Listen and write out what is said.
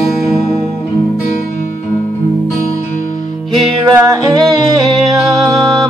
Here I am.